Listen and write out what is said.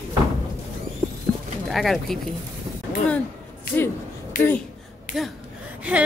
I got a pee pee. 1, 2, 3, go.